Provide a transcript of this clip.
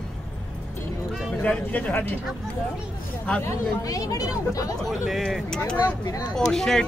बेचारी चीजें चढ़ा दी। हाथ में। Oh shit.